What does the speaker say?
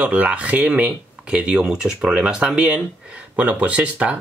La GM, que dio muchos problemas también. Bueno, pues esta,